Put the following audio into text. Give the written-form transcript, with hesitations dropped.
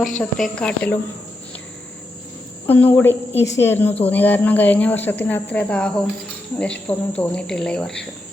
വർഷത്തെക്കാട്ടിലും ഒന്നുകൂടി ഈസിയായിരുന്നു തോന്നി. കാരണം കഴിഞ്ഞ വർഷത്തിന്റെ അത്ര ദാഹവും വിശപ്പൊന്നും തോന്നിയിട്ടില്ല ഈ വർഷം.